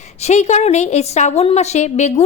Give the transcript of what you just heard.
সেই কারণেই এই শ্রাবণ মাসে বেগুন।